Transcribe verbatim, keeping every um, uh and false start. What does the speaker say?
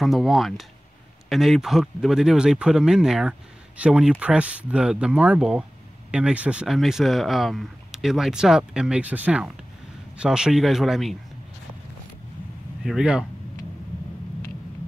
From the wand. And they hooked, what they did was they put them in there, so when you press the, the marble, it makes this, it makes a, um, it lights up and makes a sound. So I'll show you guys what I mean. Here we go.